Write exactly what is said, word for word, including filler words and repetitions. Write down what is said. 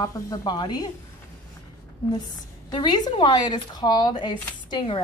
Top of the body. And this, the reason why it is called a stingray.